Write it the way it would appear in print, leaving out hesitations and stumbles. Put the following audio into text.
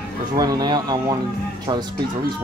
Was running out, and I wanted to try to squeeze at least